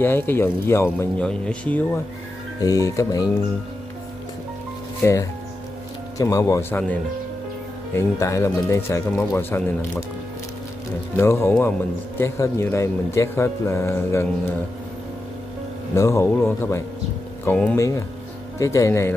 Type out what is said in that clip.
Chế cái dầu mà nhỏ nhỏ xíu á, thì các bạn kìa, cái mỡ bò xanh này nè, hiện tại là mình đang xài cái mỡ bò xanh này nè, mà nửa hũ mà mình chét hết nhiêu đây, mình chét hết là gần nửa hũ luôn các bạn, còn một miếng à. Cái chai này.